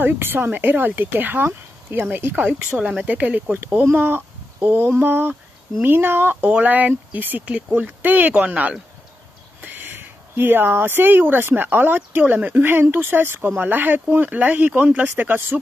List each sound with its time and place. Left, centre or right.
0.0 s speech: right
2.7 s speech: centre
3.8 s speech: right
9.6 s speech: right